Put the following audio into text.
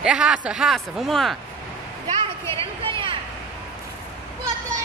É raça, raça, vamos lá. Garra, querendo ganhar.